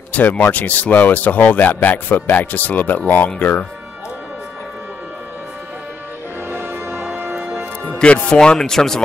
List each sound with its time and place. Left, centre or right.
0.1 s speech: left
6.5 s music: right
8.0 s speech: centre